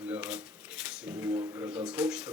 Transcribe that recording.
Для всего гражданского общества.